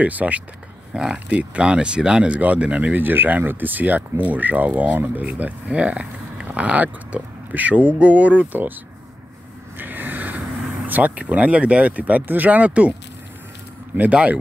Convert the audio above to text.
Svašta. A, ti 12, 11 godina ne viđe ženu, ti si jak muž, ovo, ono, da daj. E, kako to? Piše u ugovoru to. Svaki ponedeljak 9:15 žena tu. Ne daju.